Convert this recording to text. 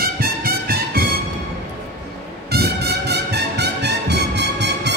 (no speech)